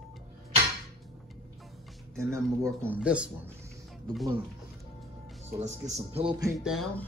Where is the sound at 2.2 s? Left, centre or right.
Centre.